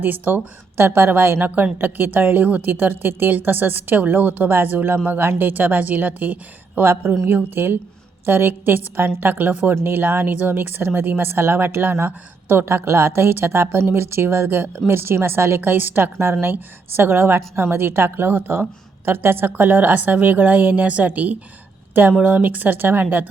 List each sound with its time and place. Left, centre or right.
0.0 s speech: right